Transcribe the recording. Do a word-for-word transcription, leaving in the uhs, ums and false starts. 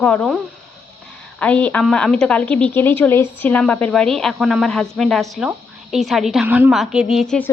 গরম। এই আমি তো কালকে বিকেলেই চলে এসেছিলাম বাপের বাড়ি, এখন আমার হাজব্যান্ড আসলো, এই শাড়িটা আমার মাকে দিয়েছে।